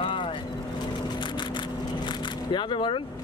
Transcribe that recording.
यहाँ पे वरुण।